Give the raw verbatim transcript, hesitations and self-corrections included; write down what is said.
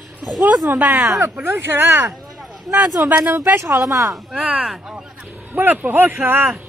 糊了怎么办呀？糊了不能吃了。那怎么办？那不白炒了吗？啊，糊了不好吃。